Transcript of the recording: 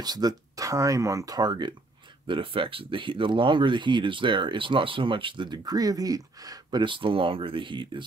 It's the time on target that affects it. The longer the heat is there, it's not so much the degree of heat, but it's the longer the heat is.